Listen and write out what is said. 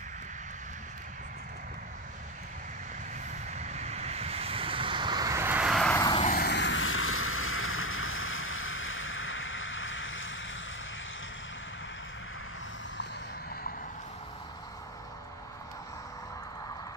(no speech)